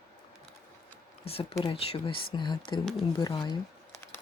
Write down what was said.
Заперечую весь негатив, убираю.